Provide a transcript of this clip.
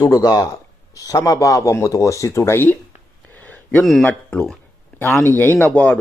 తుడుగా సమభావముతో స్థితుడై యున్నట్లు జ్ఞాని అయిన వాడు.